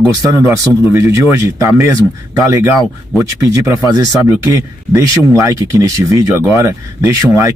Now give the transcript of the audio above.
Gostando do assunto do vídeo de hoje? Tá mesmo? Tá legal? Vou te pedir para fazer, sabe o quê? Deixa um like aqui neste vídeo agora, deixa um like.